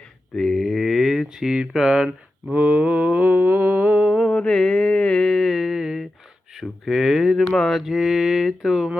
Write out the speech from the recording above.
পেয়েছি প্রাণ ভরে, সুখের মাঝে তোমা।